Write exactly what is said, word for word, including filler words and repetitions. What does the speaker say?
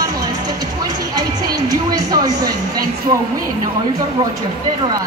Finalist at the twenty eighteen U S Open, thanks to a win over Roger Federer.